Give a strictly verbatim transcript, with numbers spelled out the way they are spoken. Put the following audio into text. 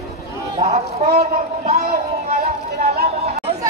Lahat po ng tao kung alam kinalaman sa